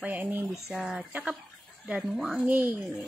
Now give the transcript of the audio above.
Supaya ini bisa cakep dan wangi.